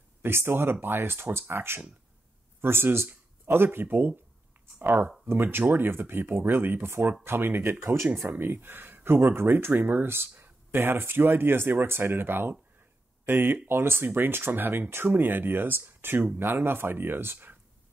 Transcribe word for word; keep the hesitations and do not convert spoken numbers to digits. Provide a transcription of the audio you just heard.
They still had a bias towards action versus other people, or the majority of the people really, before coming to get coaching from me, who were great dreamers. They had a few ideas they were excited about. They honestly ranged from having too many ideas to not enough ideas.